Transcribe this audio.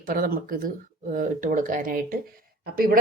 നമുക്കിത് ഇട്ട് കൊടുക്കാനായിട്ട്. അപ്പോൾ ഇവിടെ.